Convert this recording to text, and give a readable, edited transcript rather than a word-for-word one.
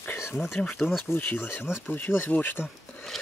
Смотрим, что у нас получилось. У нас получилось вот что.